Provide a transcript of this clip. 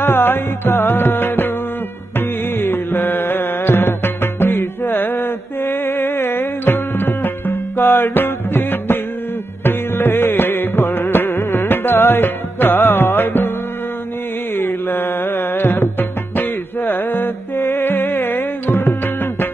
Car நீல விஷத்தேகுள் கழுத்தினில் நிலை கொண்டாய் காரு நீல விஷத்தேகுள்.